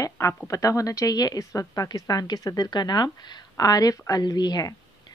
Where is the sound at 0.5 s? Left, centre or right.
Left.